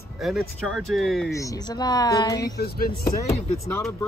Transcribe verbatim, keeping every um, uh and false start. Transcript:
And it's charging. She's alive. The Leaf has been saved. It's not a